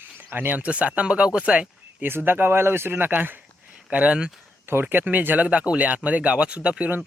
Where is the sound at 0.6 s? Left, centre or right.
Right.